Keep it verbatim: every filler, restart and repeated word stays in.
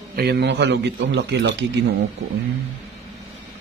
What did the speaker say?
Ayan mga kalugit, ang laki-laki, Ginoo ko. Eh.